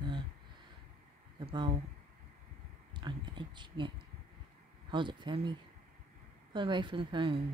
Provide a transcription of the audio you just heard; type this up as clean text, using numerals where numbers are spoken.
The bowl. I'm itching it. Hold it firmly. Pull away from the foam.